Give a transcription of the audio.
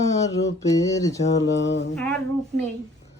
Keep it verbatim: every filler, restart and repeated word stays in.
রূপের ঝলক। আমার রূপ নেই।